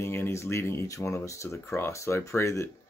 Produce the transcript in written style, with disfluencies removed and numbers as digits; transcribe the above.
And he's leading each one of us to the cross. So I pray that